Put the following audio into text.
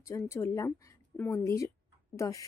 চললাম মন্দির দর্শন।